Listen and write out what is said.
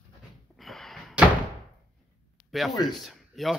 Perfekt. Ja.